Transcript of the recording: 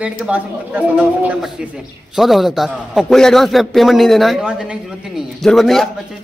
के बाद हो सकता है, सौदा हो सकता है पट्टी से। सौदा हो सकता है। और कोई एडवांस पेमेंट नहीं देना है? एडवांस देने की जरूरत ही नहीं है। जरूरत नहीं है। 50-25।